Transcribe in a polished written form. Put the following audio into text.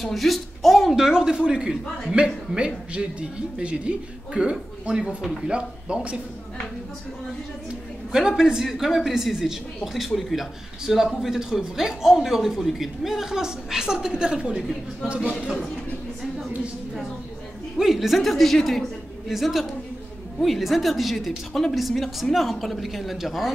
Juste en dehors des follicules. Mais j'ai dit que au niveau folliculaire, donc c'est faux. Parce qu'on a déjà dit. Quand même précisé قلت folliculaire, cela pouvait être vrai en dehors des follicules. Mais خلاص حصرتك داخل follicule. Donc ça doit être vrai. Oui, les interdigités. Oui, les interdigités. بصح قلنا بلي سمينا قسمناهم، قلنا بلي كاين لانجرهانز.